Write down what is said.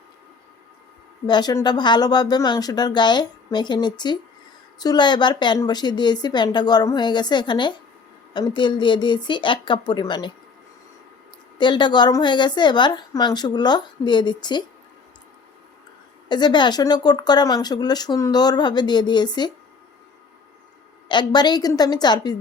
বেসনটা ভালোভাবে মাংসটার গায়ে মেখে নিচ্ছি। চুলায় এবার প্যান বসিয়ে দিয়েছি, প্যানটা গরম হয়ে গেছে। এখানে আমি তেল দিয়ে দিয়েছি 1 কাপ পরিমাণে। তেলটা গরম হয়ে গেছে, এবার মাংসগুলো দিয়ে দিচ্ছি। এই যে বেসনে কোট করা মাংসগুলো সুন্দরভাবে দিয়ে দিয়েছি। একবারেই কিন্তু আমি 4 পিস।